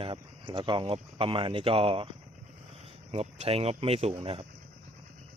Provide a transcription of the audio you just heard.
นะครับ แล้วก็งบประมาณนี้ก็ งบใช้งบไม่สูงนะครับ